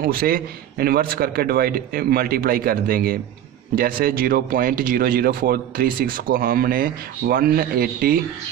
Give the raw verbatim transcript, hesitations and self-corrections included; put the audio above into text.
उसे इन्वर्स करके divide multiply कर देंगे। जैसे zero point zero zero four three six को हमने वन एटी।